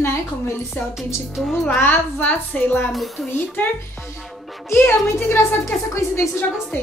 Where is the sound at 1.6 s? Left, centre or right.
Left.